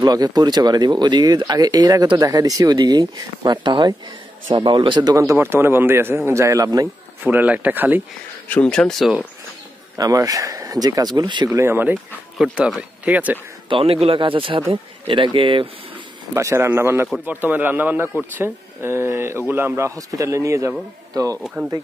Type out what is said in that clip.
ব্লগে পরিচয় করে দিব। ওদিকে আগে এর আগে তো দেখা দিছি, ওদিকেই মাঠটা হয়। বাবুল বাসের দোকান তো বর্তমানে বন্ধই আছে, যায় লাভ নাই, পুরো একটা খালি শুনশান। সো আমার যে কাজগুলো সেগুলোই আমারই করতে হবে, ঠিক আছে। তো অনেকগুলো কাজ আছে হাতে। এর আগে বাসায় রান্না বান্না করতে, বর্তমানে রান্না বান্না করছে, ওগুলো আমরা হসপিটালে নিয়ে যাব। তো ওখান থেকে।